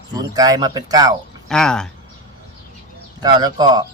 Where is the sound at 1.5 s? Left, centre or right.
Centre.